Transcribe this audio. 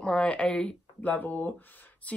My A-level.